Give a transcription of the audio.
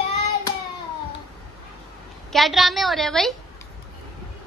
क्या ड्रामे हो रहे हैं भाई?